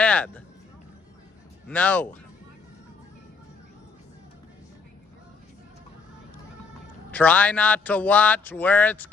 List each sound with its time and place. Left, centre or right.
0.0 s a sound: centre
1.7 s a man's voice: centre
7.1 s a man's voice: centre